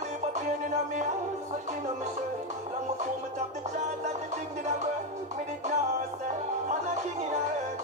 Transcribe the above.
Leave a pain in my heart, sweat in my shirt. Long before me top the charts, and the thing did I work. Me did not say, man a king in a earth.